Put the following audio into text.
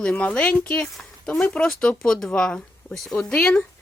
Маленькі, то ми просто по два. Ось один.